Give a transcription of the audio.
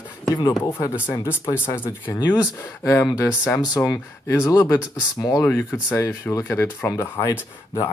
Even though both have the same display size that you can use, the Samsung is a little bit smaller, you could say, if you look at it from the height. The